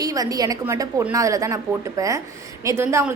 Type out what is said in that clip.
Tea வந்து எனக்கு மட்டும் போடணுன்னா அதில் தான் நான் போட்டுப்பேன். நேற்று வந்து அவங்களுக்கு.